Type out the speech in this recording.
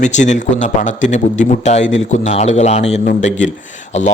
നിൽക്കുന്ന പണത്തിന് ബുദ്ധിമുട്ടായി നിൽക്കുന്ന ആളുകളാണ് എന്നുണ്ടെങ്കിൽ.